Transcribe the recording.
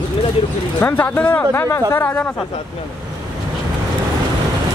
Ma'am साथ में, ma'am sir आ जाना साथ में।